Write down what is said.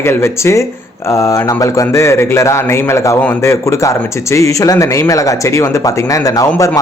வச்சு நம்மளுக்கு வந்து ரெகுலராக நெய் மிளகாவும் வந்து கொடுக்க ஆரம்பிச்சிச்சு. யூஸ்வலாக இந்த நெய் மிளகாய் செடி வந்து பார்த்திங்கன்னா இந்த நவம்பர்.